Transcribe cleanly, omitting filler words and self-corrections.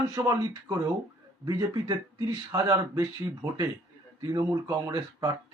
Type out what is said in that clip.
বিধানসভা লিড করেও বিজেপি 33,000 বেশি ভোটে তৃণমূল কংগ্রেস প্রার্থী।